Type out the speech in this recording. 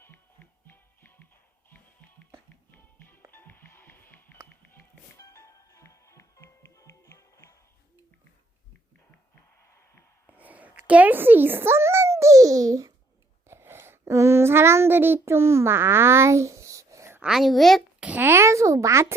깰 수 있었는디. 사람들이 좀, 아니, 왜 계속 마트.